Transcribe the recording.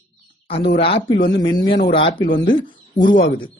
அந்த ஒரு ஆப்பிள் வந்து மென்மையான ஒரு ஆப்பிள் வந்து உருவாகுது.